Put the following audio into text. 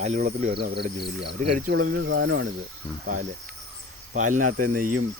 പാലുവളത്തിലുമായിരുന്നു അവരുടെ ജോലി. അവർ കഴിച്ചു വളർന്ന സാധനമാണിത്. പാലിനകത്തെ നെയ്യും.